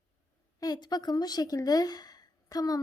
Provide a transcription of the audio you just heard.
Evet, bakın bu şekilde tamam.